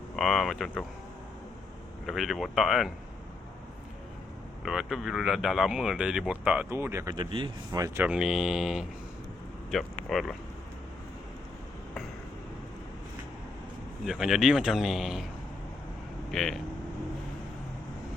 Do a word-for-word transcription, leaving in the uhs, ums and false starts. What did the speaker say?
Ah, macam tu. Dia akan jadi botak kan. Lepas tu bila dah, dah lama dah jadi botak tu, dia akan jadi macam ni. Sekejap, oh lah. Dia akan jadi macam ni. Okey.